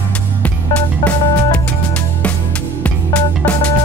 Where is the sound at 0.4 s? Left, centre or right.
Centre.